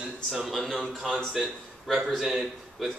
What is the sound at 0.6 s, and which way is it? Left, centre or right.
Speech, centre.